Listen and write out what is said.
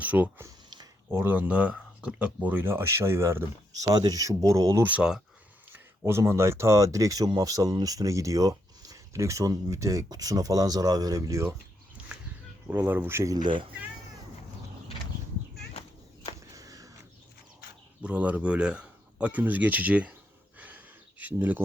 Su. Oradan da gırtlak boruyla aşağıya verdim. Sadece şu boru olursa o zaman da ta direksiyon mafsalının üstüne gidiyor. Direksiyon vite kutusuna falan zarar verebiliyor. Buralar bu şekilde. Buralar böyle. Akümüz geçici. Şimdilik.